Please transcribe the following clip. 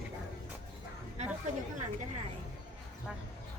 อ่ะทุกคนอยู่ข้างหลังจะถ่าย ไป